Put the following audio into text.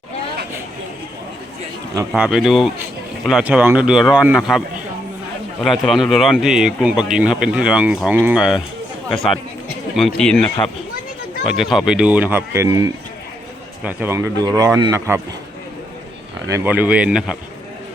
พาไปดูพระราชวังฤดูร้อนนะครับ พระราชวังฤดูร้อนที่กรุงปักกิ่งนะครับเป็นที่วังของ กษัตริย์เมืองจีนนะครับ ก็จะเข้าไปดูนะครับ เป็น พระราชวังฤดูร้อนนะครับ ในบริเวณนะครับ